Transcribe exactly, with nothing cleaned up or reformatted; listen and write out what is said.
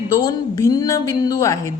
दोन भिन्न बिंदू आहेत.